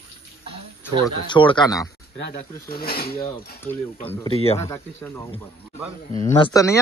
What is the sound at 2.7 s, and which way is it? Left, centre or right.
Speech, left.